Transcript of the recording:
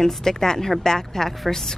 And stick that in her backpack for school.